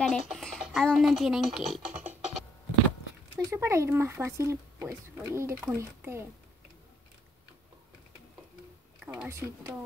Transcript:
A dónde tienen que ir. Pues yo para ir más fácil, pues voy a ir con este caballito.